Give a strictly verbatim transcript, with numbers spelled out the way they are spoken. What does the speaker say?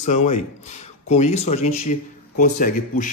Aí. Com isso, a gente consegue puxar.